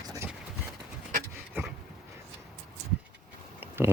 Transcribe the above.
Так.